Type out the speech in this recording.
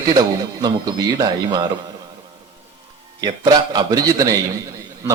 കെട്ടിടവും നമുക്ക് വീടായി മാറും. എത്ര അപരിചിതനെയും.